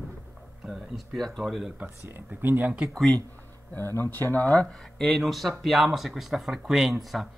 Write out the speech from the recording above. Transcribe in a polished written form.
inspiratorio del paziente. Quindi anche qui non c'è una, e non sappiamo se questa frequenza.